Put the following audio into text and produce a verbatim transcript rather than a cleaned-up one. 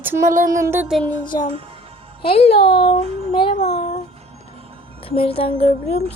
Eğitim alanında deneyeceğim. Hello, merhaba. Kameradan görebiliyor musun?